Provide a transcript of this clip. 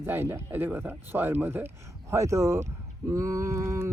যাই না, এদের কথা। ছয়ের মধ্যে হয়তো।